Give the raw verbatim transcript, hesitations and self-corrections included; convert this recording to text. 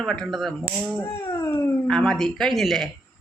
വെട്ടേണ്ടത്? അമ്മോ, ആ മതി, കഴിഞ്ഞില്ലേ?